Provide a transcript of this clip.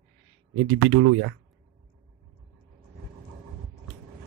Ini di B dulu ya.